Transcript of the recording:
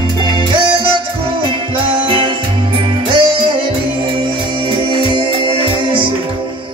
Que los cumplas feliz.